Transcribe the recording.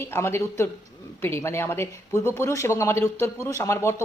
আমাদের উত্তর পিঢ়ি, মানে আমাদের পূর্বপুরুষ এবং আমাদের উত্তর পুরুষ, আমার বর্তমান।